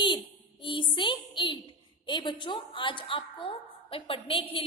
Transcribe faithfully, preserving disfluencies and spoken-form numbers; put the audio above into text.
ईद, ई से ईंट। ए बच्चों, आज आपको मैं पढ़ने के।